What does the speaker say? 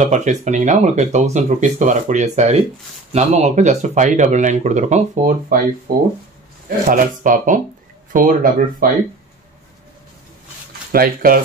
Purchase பண்ணீங்கன்னா உங்களுக்கு 1000 ருபீஸ்க்கு வரக்கூடிய saree நம்ம உங்களுக்கு ஜஸ்ட் 599 கொடுத்துருக்கோம். 454. கலர்ஸ் பார்ப்போம். 455 light colour.